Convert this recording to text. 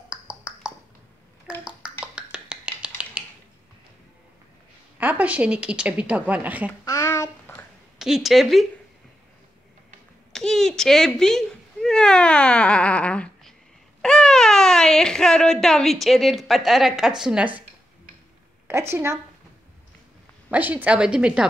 აბა შენი კიჭები დაგვანახე. კიჭები? კიჭები? აა, ეხა რო დავიჭერ ერთ პატარა კაცუნას. კაცუნა. მაშინ წავედი მე.